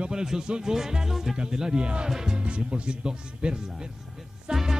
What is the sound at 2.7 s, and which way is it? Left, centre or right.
Speech, right.